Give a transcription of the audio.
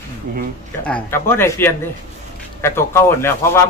อือฮึ ก็บ่ได้เปลี่ยนเด้ ก็ตัวเก่านั่นแหล้วเพราะว่า